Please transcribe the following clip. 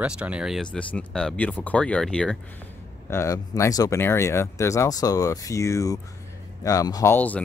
Restaurant area is this beautiful courtyard here. Nice open area. There's also a few halls in